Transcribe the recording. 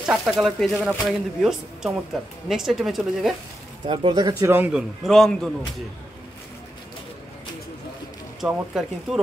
চারটা কালার পেয়ে যাবেন আপনারা কিন্তু ভিউয়ার্স, চমৎকার। নেক্সট আইটেমে চলে যাবে। তারপর দেখাচ্ছি রংধনু। রংধনু, জি, চমৎকার কিন্তু।